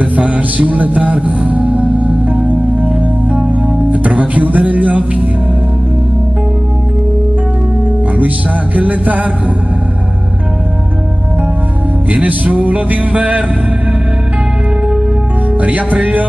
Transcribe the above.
Farsi un letargo e prova a chiudere gli occhi, ma lui sa che il letargo viene solo d'inverno. Riapre gli